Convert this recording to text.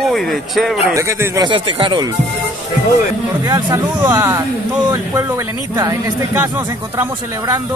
Uy, de chévere. ¿De qué te disfrazaste, Harold? Cordial saludo a todo el pueblo belenita. En este caso nos encontramos celebrando